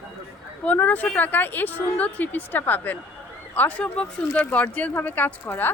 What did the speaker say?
1500 টাকায় এই সুন্দর থ্রি পিসটা পাবেন। অসম্ভব সুন্দর গর্জিয়াসভাবে কাজ করা।